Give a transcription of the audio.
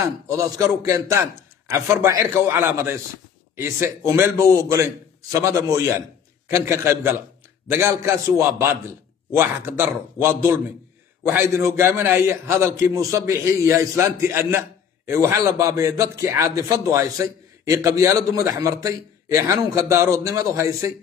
Ood askar u keentaan. Cafar baa cirka u calaamadaysa Ciise oo meelba u ogolayn samada mooyaane. Kan ka qaybgala dagaalkaasi waa baadil, waa xaqdarro, waa dulmi. Waxaa idin hogaaminaya hadalkii Muuse Bixi iyo islaantii Adna ee waxaa la baabeeyay dadkii caadifadu haysay ee qabyaaladu madax martay ee xanuunka daaroodnimadu haysay.